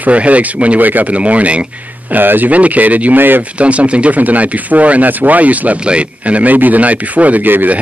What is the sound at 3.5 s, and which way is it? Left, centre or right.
Speech, right.